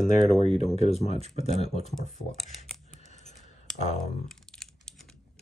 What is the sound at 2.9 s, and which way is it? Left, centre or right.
Scissors, left.